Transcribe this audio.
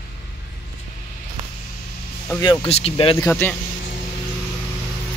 अभी आपको इसकी बैग दिखाते हैं।